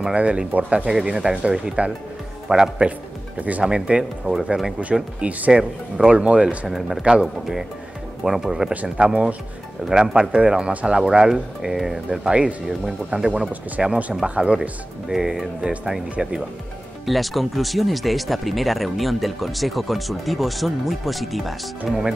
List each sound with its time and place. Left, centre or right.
0.1 s speech: right
0.8 s speech: centre
3.3 s speech: right
3.6 s speech: centre
4.9 s speech: centre
6.0 s speech: right
10.7 s speech: right
11.0 s speech: centre
12.3 s speech: right
14.2 s speech: right
15.0 s speech: centre
17.0 s speech: centre